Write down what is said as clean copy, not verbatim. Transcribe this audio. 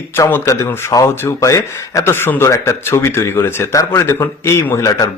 চমৎকার দেখুন, সহজ উপায়ে এত সুন্দর একটা ছবি তৈরি করেছে। তারপরে দেখুন এই মহিলাটার।